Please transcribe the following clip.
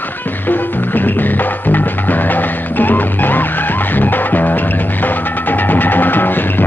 (no speech)